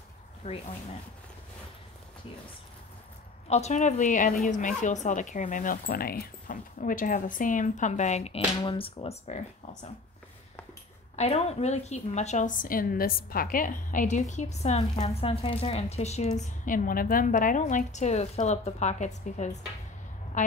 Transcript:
Great ointment to use. Alternatively, I use my fuel cell to carry my milk when I pump, which I have the same pump bag in Whimsical Whisper also. I don't really keep much else in this pocket. I do keep some hand sanitizer and tissues in one of them, but I don't like to fill up the pockets because I